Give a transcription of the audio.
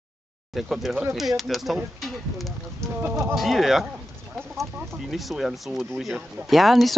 Der kommt, der hört nicht. Der ist taub. Viel, ja? Die nicht so ganz so durch. Ja, nicht so.